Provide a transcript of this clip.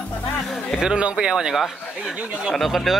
คือน้องๆ ไปแอ่วอะหยังก่อ ถนนคนเดิ